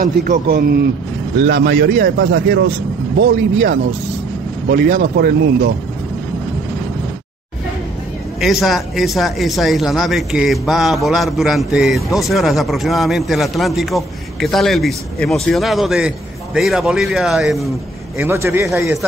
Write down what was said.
Atlántico con la mayoría de pasajeros bolivianos, bolivianos por el mundo. Esa es la nave que va a volar durante 12 horas aproximadamente el Atlántico. ¿Qué tal, Elvis? Emocionado de ir a Bolivia en Nochevieja y estar.